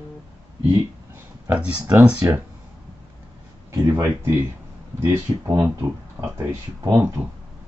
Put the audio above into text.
E a distância que ele vai ter deste ponto até este ponto.